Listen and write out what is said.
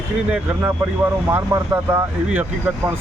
દીકરીને ઘરના પરિવારો માર મારતા હતા એવી હકીકત પણ.